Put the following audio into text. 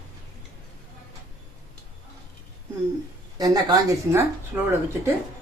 எண்ணெய் காஞ்சிருச்சுங்க. ஸ்லோவில் வச்சுட்டு.